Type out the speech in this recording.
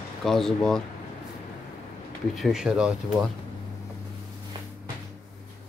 Qazı var. Bütün şəraiti var.